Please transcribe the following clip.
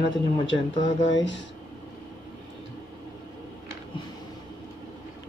Natin yung magenta, guys.